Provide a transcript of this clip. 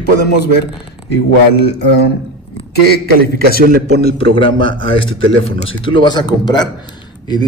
Podemos ver igual qué calificación le pone el programa a este teléfono. Si tú lo vas a comprar y